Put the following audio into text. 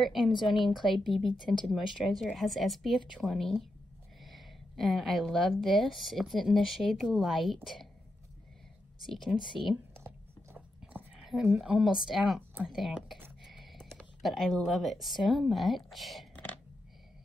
Amazonian Clay BB Tinted Moisturizer. It has SPF 20. And I love this. It's in the shade Light, so you can see. I'm almost out, I think. But I love it so much.